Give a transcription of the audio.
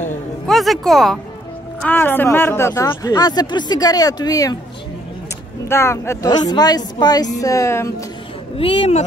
Cos'è? Ah, c'est merde, da? Ah, c'est pour cigarette, oui. Da, это Spice, oui.